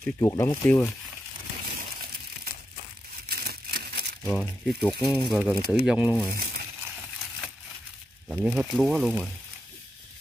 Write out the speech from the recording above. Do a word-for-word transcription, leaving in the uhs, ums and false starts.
Chú chuột đã mất tiêu rồi. Rồi, chú chuột cũng gần, gần tử vong luôn rồi. Làm như hết lúa luôn rồi.